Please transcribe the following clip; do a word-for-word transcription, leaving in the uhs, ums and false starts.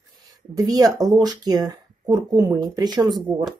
Две ложки куркумы, причем с горкой.